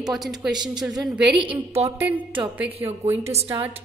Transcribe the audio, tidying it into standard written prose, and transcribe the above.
Important question, children, very important topic you're going to start.